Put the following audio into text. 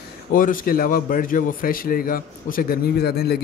और उसके अलावा बर्ड जो है वो फ्रेश रहेगा, उसे गर्मी भी ज़्यादा नहीं लगेगी।